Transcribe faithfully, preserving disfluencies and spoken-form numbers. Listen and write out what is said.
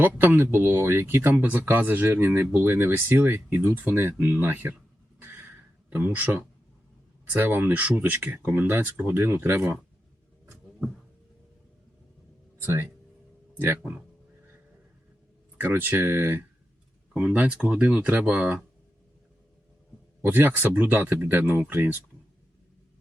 Що б там не було, які там би закази жирні не були, не висіли, йдуть вони нахер. Тому що це вам не шуточки. Комендантську годину треба. Цей. Як воно? Коротше, комендантську годину треба. От як соблюдати буде на українську?